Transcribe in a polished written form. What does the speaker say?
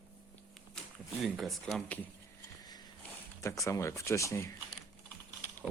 I linka z klamki. Tak samo jak wcześniej.